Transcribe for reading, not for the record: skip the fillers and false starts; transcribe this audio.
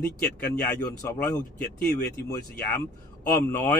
ที่ 7 กันยายน 2567 ที่เวทีมวยสยามอ้อมน้อย